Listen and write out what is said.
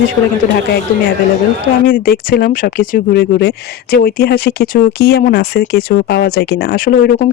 জিনিসগুলো কিন্তু ঢাকায় একদমই অ্যাভেলেবেল। তো আমি দেখছিলাম সবকিছু ঘুরে ঘুরে যে ঐতিহাসিক কিছু কি এমন আছে, কিছু পাওয়া যায় কিনা। আসলে ওইরকম।